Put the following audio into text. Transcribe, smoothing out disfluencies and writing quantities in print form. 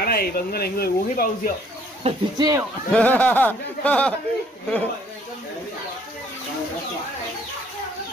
Này và người này người uống hết bao rượu. Chịu.